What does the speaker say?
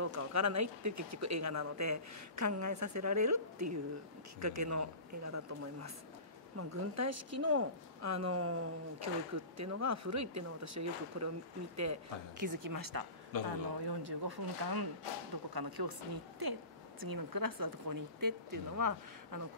うかわからないっていう結局映画なので、考えさせられるっていうきっかけの映画だと思います。軍隊式の、教育っていうのが古いっていうのを私はよくこれを見て気づきました。45分間どこかの教室に行って、次のクラスはどこに行ってっていうのは、